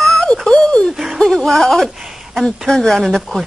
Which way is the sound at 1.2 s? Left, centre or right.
Centre.